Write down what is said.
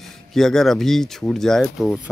कि अगर अभी छूट जाए तो।